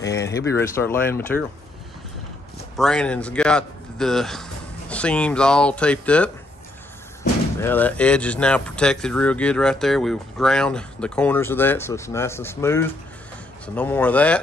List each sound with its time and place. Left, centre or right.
0.0 s speech: centre
2.8 s a man's voice: centre
7.6 s speech: centre